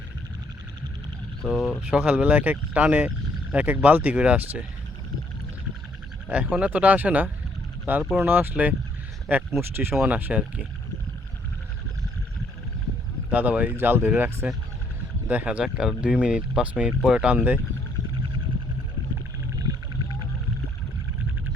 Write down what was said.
তো সকালবেলা এক এক টানে এক এক বালতি করে আসছে। এখন এতটা আসে না, তারপর না আসলে এক মুষ্টি সমান আসে আর কি। দাদাভাই জাল ধরে রাখছে, দেখা যাক আর 2 মিনিট 5 মিনিট পরে টান দেয়।